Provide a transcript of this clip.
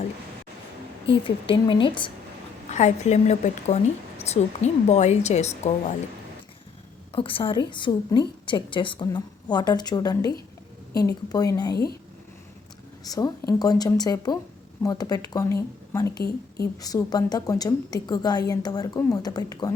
ఈ 15 minutes high ఫ్లేమ్లో పెట్టుకొని సూప్ని బాయిల్ చేసుకోవాలి. ఒకసారి సూప్ని చెక్ చేసుకుందాం. వాటర్ చూడండి ఇనికిపోయినాయి. సో ఇంకొంచెం సేపు మూత పెట్టుకొని మనకి ఈ సూప్ అంతా కొంచెం తిక్కుగా అయ్యేంత వరకు మూత పెట్టుకొని.